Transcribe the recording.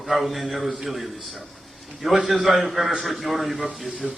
Поки вони не розділилися. І очень знаю хорошо теорію баптистів.